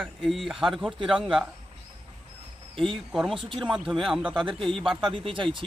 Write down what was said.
এই হর ঘর তিরঙ্গা এই কর্মসূচির মাধ্যমে আমরা তাদেরকে এই বার্তা দিতে চাইছি।